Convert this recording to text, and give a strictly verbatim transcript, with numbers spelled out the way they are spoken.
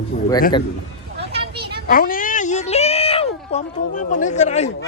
เปิดกัน เอาเนี่ยอีกแล้วปลอมตัวมาปนนี้ก็ได้